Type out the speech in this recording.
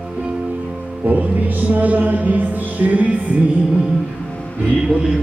Одвічна радість, щирий сміх і.